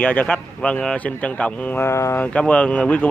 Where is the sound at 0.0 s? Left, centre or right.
Left.